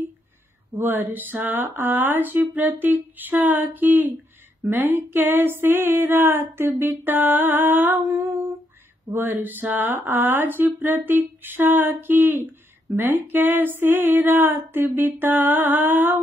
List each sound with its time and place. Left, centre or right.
0.7 s speech: right
4.6 s a sound: right
12.9 s speech: right